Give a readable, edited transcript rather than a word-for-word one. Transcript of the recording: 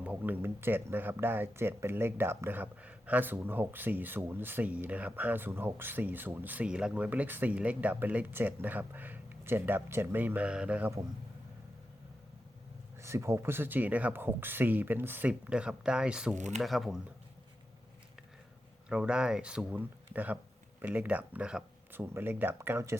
6 1 เป็น 7 นะครับ ได้ 7 เป็นเลขดับนะครับ 506404 นะครับ 506404 หลักหน่วยเป็นเลข 4 เลขดับเป็นเลข 7 นะครับ 7 ดับ 7 ไม่มานะครับผม 16 พฤศจิกนะครับ 64 เป็น 10 นะครับ ได้ 0 นะครับผม เราได้ 0 นะครับ เป็นเลขดับนะครับ 0 เป็นเลขดับ